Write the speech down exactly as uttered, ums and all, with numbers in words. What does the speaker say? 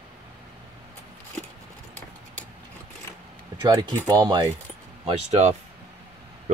I try to keep all my, my stuff.